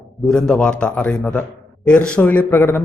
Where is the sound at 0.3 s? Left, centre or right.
Centre.